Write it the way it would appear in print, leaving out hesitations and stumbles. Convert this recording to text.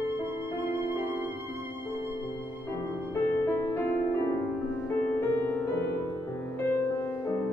(no speech)